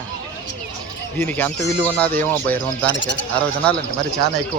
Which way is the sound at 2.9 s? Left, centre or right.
Left.